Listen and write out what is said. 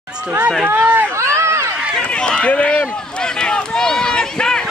Still 3. Get him!